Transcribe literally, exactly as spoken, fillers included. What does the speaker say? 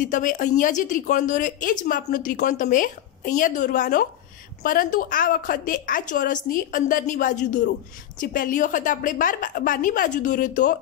તમે અહીંયા જે ત્રિકોણ દોર્યો એ જ માપનો ત્રિકોણ તમે અહીંયા દોરવાનો, પરંતુ આ વખતે આ ચોરસની અંદરની બાજુ દોરો. જે પહેલી વખત આપણે બાર બહારની બાજુ દોર્યો તો.